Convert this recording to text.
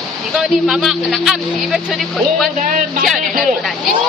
是讲你妈妈若暗时欲出去睏，阮少年来出来。